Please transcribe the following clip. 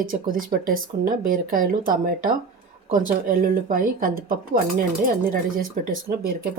చెక్కు తీసి పెట్టేసుకున్న బీరకాయలు, టమాటా, కొంచెం ఎల్లుల్లిపాయ, కందిపప్పు అన్నీ అండి, అన్నీ రెడీ చేసి పెట్టేసుకున్న. బీరకాయ.